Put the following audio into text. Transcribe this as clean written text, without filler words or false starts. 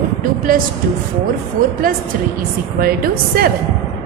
2 plus 2 4, 4 plus 3 is equal to 7.